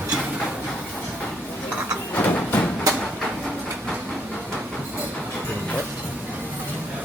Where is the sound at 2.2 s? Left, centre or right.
Left.